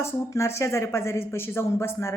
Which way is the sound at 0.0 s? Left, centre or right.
Left.